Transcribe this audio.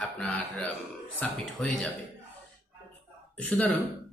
আপনার সাবমিট হয়ে যাবে। সুতরাং